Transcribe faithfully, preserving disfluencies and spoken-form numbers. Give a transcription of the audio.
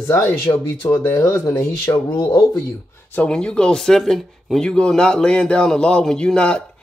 Desire shall be toward thy husband, and he shall rule over you. So when you go simping, when you go not laying down the law, when you not